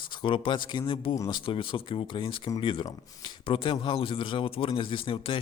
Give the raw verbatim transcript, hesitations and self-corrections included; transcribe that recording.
Скоропадський не був на сто відсотків українським лідером. Проте в галузі державотворення здійснив те,